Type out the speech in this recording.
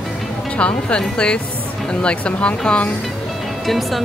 Changfen place and like some Hong Kong dim sum